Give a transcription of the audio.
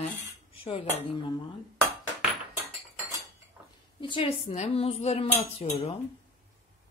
Şöyle alayım hemen. İçerisine muzlarımı atıyorum.